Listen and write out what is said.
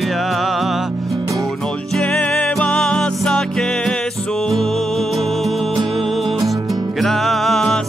Tú nos llevas a Jesús. Gracias.